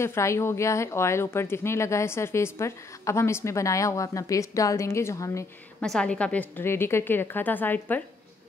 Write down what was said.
Fry हो गया है, ऑयल ऊपर दिखने लगा है सरफेस पर। अब हम इसमें बनाया हुआ अपना पेस्ट डाल देंगे, जो हमने मसाले का पेस्ट रेडी करके रखा था साइड पर।